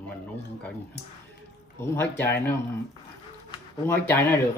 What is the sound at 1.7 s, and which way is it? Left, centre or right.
Speech, centre.